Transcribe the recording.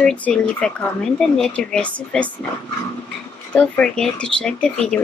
Sure to leave a comment and let the rest of us know. Don't forget to check the video.